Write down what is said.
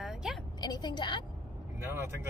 Yeah, anything to add? No, I think